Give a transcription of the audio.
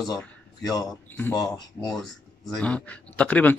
جزر، خيار، تفاح، موز، زي تقريبا.